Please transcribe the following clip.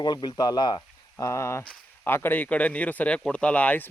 ಬೀಳ್ತಾ ಇಲ್ಲ, ಆ ಕಡೆ ಈ ಕಡೆ ನೀರು ಸರಿಯಾಗಿ ಕೊಡ್ತಾ ಇಲ್ಲ, ಐಸ್.